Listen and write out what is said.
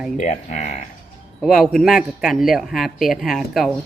85 เว้าขึ้นมาก็กันแล้ว 58 59